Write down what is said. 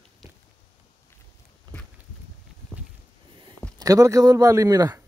¿Qué tal quedó el vali? Mira.